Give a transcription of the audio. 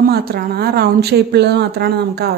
മാത്രമാണ്, ആ റൗണ്ട് ഷേപ്പുള്ളത് മാത്രമാണ് നമുക്ക്.